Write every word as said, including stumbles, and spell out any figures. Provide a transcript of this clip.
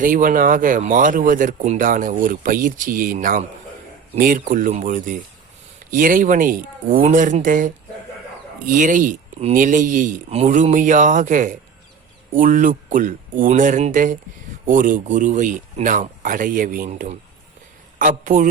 இறைவனாக மாறுவதற்குண்டான ஒரு பயிற்சியை நாம் மேற்கொள்ளும் பொழுது, இறைவனை உணர்ந்த, இறை நிலையை முழுமையாக உள்ளுக்குள் உணர்ந்த ஒரு குருவை நாம் அடைய வேண்டும். அப்பொழுது.